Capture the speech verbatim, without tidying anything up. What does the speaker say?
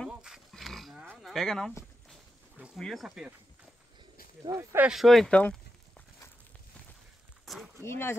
Não, não. Pega não. Eu conheço a peça. Então fechou então. E nós